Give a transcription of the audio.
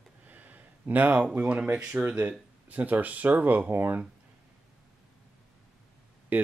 Now we want to make sure that since our servo horn is